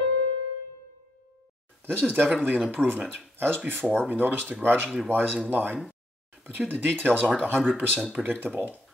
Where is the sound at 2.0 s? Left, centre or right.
Right.